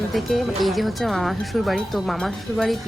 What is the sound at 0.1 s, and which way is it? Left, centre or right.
Speech, centre.